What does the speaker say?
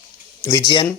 Vijayan.